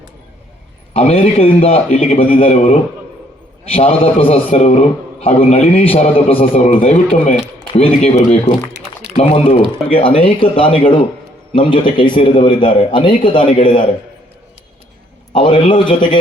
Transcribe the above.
ಅಮೆರಿಕದಿಂದ ಇಲ್ಲಿಗೆ ಬಂದಿದ್ದಾರೆ ಅವರು, ಶಾರದಾ ಪ್ರಸಾದ್ ಸರ್ ಅವರು ಹಾಗೂ ನಳಿನಿ ಶಾರದಾ ಪ್ರಸಾದ್ ಸರ್ ಅವರು. ದಯವಿಟ್ಟೊಮ್ಮೆ ವೇದಿಕೆಗೆ ಬರಬೇಕು. ನಮ್ಮೊಂದು ನಮಗೆ ಅನೇಕ ದಾನಿಗಳು ನಮ್ಮ ಜೊತೆ ಕೈ ಸೇರಿದವರಿದ್ದಾರೆ, ಅನೇಕ ದಾನಿಗಳಿದ್ದಾರೆ. ಅವರೆಲ್ಲರ ಜೊತೆಗೆ.